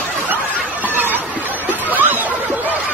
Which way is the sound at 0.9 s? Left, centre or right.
Right.